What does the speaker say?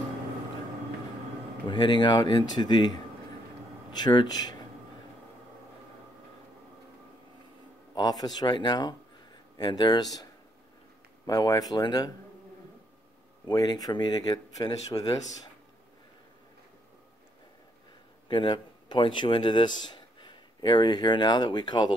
We're heading out into the church office right now, and there's my wife Linda waiting for me to get finished with this. I'm going to point you into this area here now that we call the